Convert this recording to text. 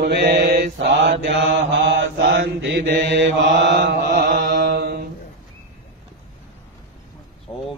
साध्याः सन्ति देवाः. ॐ.